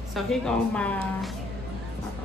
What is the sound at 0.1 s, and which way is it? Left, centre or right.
Speech, centre.